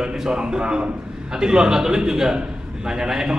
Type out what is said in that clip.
Ini seorang perawat. Nanti keluarga Katolik juga nanya-nanya ke